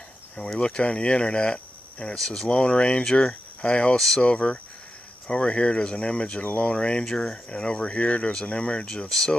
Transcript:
And we looked on the internet, and it says Lone Ranger, Hihoe Silver. Over here there's an image of the Lone Ranger, and over here there's an image of